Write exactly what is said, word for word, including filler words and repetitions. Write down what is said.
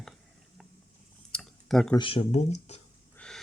Також ще болт.